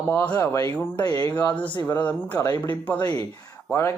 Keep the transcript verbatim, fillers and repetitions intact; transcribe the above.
வைகுண்ட ஏகாதசி விரதம் கடைபிடிப்பதை வழக்க.